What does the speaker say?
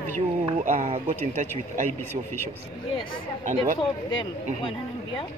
You got in touch with IEBC officials? And Yes, the four of them wananiambia.